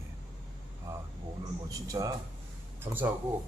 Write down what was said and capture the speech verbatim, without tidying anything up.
아, 뭐 오늘 뭐 진짜 감사하고.